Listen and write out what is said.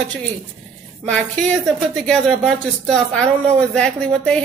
What you eat. My kids have put together a bunch of stuff. I don't know exactly what they